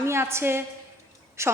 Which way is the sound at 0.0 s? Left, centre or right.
Right.